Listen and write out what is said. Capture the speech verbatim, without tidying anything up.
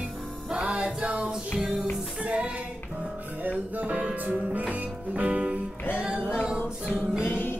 Why don't you say hello to me, please? Hello to me.